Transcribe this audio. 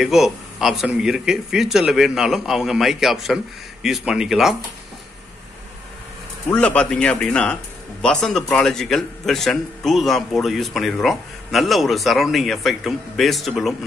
Echo ஆப்ஷனும் இருக்குது. ஃபியூச்சரில் வேணுனாலும் அவங்க mic option use பண்ணிக்கலாம். உள்ளே பார்த்தீங்க அப்படின்னா வசந்த் ப்ராலஜிக்கல் வெர்ஷன் 2 தான் போர்டு யூஸ் பண்ணியிருக்கிறோம். நல்ல ஒரு சரௌண்டிங் எஃபெக்ட்டும் பேஸ்டபிளும்.